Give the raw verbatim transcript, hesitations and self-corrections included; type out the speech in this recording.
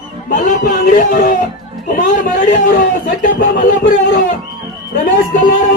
ಮಲ್ಲಪ್ಪ ಅಂಗಡಿ ಅವರು, ಕುಮಾರ್ ಮರಡಿ ಅವರು, ಸತ್ಯಪ್ಪ ಮಲ್ಲಪುರಿ ಅವರು, ರಮೇಶ್ ಕಲ್ಲಾರ್.